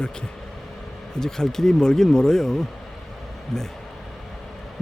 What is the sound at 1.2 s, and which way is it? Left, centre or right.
Speech, centre.